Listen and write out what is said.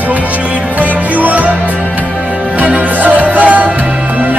Told you he'd wake you up when it was over.